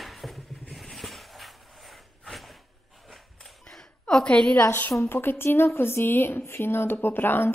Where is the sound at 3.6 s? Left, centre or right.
Centre.